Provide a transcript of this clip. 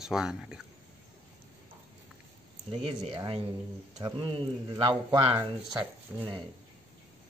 Xoa là được. Lấy cái rẻ anh thấm lau qua sạch như này.